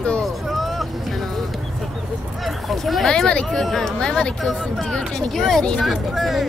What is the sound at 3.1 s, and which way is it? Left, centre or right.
Speech, centre.